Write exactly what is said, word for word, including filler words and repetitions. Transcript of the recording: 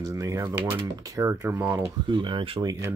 And they have the one character model who actually ended.